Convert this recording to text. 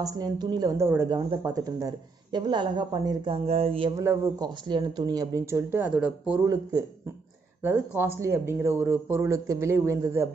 காஸ்ட்லியான துணியில் வந்து அவரோட கவனத்தை பார்த்துட்டு இருந்தார். எவ்வளோ அழகாக பண்ணியிருக்காங்க, எவ்வளவு காஸ்ட்லியான துணி அப்படின்னு சொல்லிட்டு அதோட பொருளுக்கு, அதாவது காஸ்ட்லி அப்படிங்கிற ஒரு பொருளுக்கு விலை உயர்ந்தது.